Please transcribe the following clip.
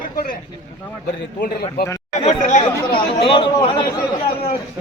ಬರ್ರಿ, ತೊಗೊಂಡ್ರಲ್ಲ.